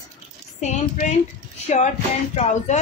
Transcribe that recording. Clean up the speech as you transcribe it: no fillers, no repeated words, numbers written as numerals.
Same print, shirt and trouser.